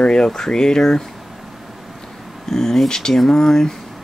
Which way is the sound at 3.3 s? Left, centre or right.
Centre.